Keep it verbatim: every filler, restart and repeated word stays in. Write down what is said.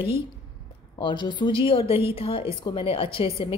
दही और जो सूजी और दही था इसको मैंने अच्छे से मिक्स।